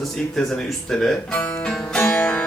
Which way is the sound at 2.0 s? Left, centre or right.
Left.